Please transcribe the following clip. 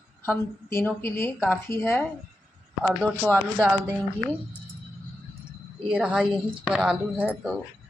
हम तीनों के लिए काफ़ी है। और 2 ठो आलू डाल देंगे। ये रहा, यहीं पर आलू है तो।